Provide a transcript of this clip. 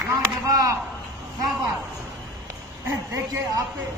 लाजवाब, शाबाश। देखिए आपके।